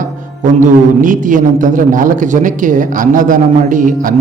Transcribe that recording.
ಒಂದು ನೀತಿ ಏನಂತಂದರೆ, 4 ಜನಕ್ಕೆ ಅನ್ನದಾನ ಮಾಡಿ.